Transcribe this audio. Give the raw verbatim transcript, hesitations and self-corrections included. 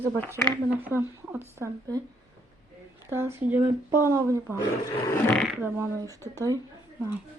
Zobaczcie, mamy nasze odstępy. Teraz idziemy ponownie po które mamy już tutaj. No.